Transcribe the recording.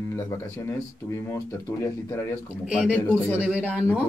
Las vacaciones tuvimos tertulias literarias como parte en el curso de verano.